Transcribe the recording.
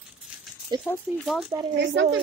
This helps me vlog better. There's something.